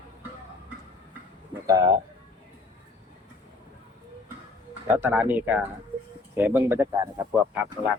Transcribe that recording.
แล้วก็ แถวตลาดนี้ก็ แถวเบิ่งบรรยากาศนะครับ พวกผักหลาก